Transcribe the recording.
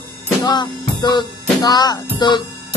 ตะตึกตะตึก